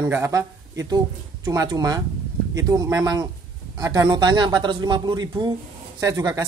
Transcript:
Nggak apa, itu cuma-cuma. Itu memang ada notanya 450.000. Saya juga kasih.